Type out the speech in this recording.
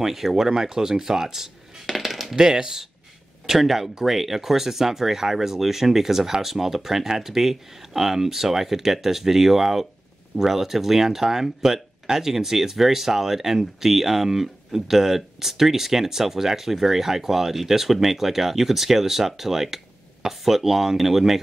Point here, what are my closing thoughts? This turned out great. Of course, it's not very high resolution because of how small the print had to be, so I could get this video out relatively on time. But as you can see, it's very solid, and the 3D scan itself was actually very high quality. This would make like a, you could scale this up to like a foot long, and it would make